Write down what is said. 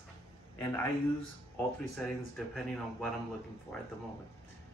And I use all three settings depending on what I'm looking for at the moment.